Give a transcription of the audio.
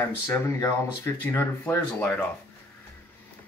Times 7, you got almost 1,500 flares to light off.